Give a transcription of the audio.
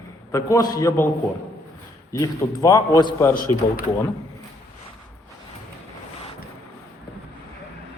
Також є балкон. Їх тут два. Ось перший балкон.